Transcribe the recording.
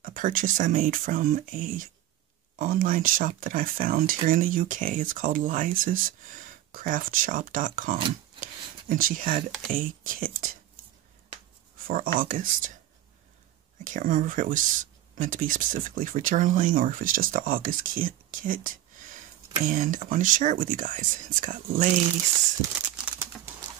A purchase I made from a online shop that I found here in the UK. It's called lizascraftshop.com, and she had a kit for August. I can't remember if it was meant to be specifically for journaling or if it's just the August kit. And I want to share it with you guys. It's got lace.